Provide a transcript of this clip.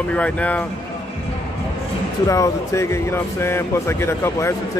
Me right now, $2 a ticket, you know what I'm saying? Plus I get a couple extra tickets.